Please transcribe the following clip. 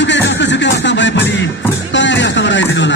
जस्तो सुकै अवस्था भए पनि तयारी अवस्थामा रहिदिनु होला।